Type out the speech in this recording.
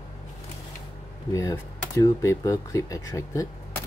We have two paper clip attracted.